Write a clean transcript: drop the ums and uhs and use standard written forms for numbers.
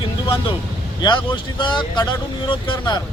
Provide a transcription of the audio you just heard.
हिंदू बांधव या गोष्टीचा कडाडून विरोध करणार.